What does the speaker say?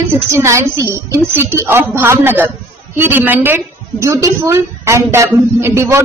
1669 CE in city of Bhavnagar. He remained dutiful and devoted.